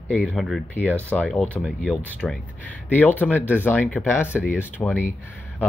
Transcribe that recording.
800 psi ultimate yield strength. The ultimate design capacity is 20.